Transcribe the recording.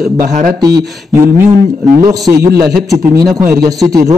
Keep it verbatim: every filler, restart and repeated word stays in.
भारती युलमिउन लोक से युल्ला लेप चुपी मीना खो एरिया सिटी।